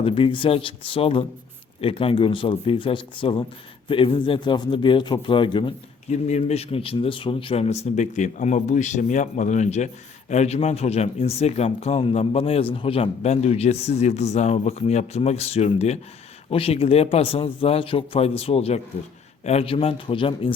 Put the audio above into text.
Bilgisayar çıktısı alın. Ekran görüntüsü alıp bilgisayar çıktısı alın ve evinizin etrafında bir yere toprağa gömün. 20-25 gün içinde sonuç vermesini bekleyin. Ama bu işlemi yapmadan önce Ercüment Hocam Instagram kanalından bana yazın. Hocam ben de ücretsiz yıldızname bakımı yaptırmak istiyorum diye. O şekilde yaparsanız daha çok faydası olacaktır. Ercüment Hocam.